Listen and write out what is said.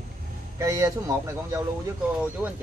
Cây số 1 này con giao lưu với cô chú anh chị.